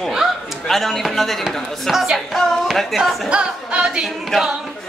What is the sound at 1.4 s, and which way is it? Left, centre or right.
A woman's voice, centre.